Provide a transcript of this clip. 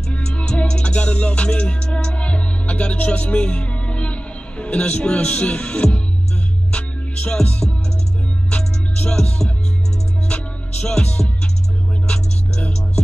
I gotta love me. I gotta trust me. And that's real shit. Trust. Trust. Trust.